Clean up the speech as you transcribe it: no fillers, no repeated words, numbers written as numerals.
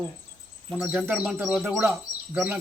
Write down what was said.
మొన్న జంతర్ మంతర్ వద్ద కూడా ధర్నా.